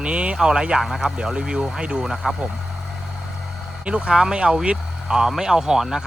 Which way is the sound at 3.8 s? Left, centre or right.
Right.